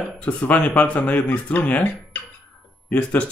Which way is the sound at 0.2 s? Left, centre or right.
Left.